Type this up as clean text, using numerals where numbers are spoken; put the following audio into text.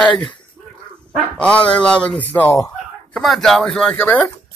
Oh, they love in the snow. Come on, Thomas, you want to come in?